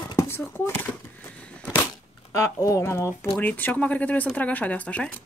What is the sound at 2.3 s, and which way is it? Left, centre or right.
Speech, left.